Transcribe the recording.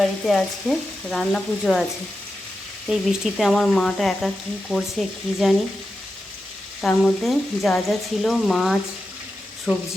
বাড়িতে আজকে রান্না পুজো আছে। এই বৃষ্টিতে আমার মাটা একা কী করছে কি জানি। তার মধ্যে যা যা ছিল মাছ, সবজি।